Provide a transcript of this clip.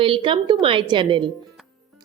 Welcome to my channel.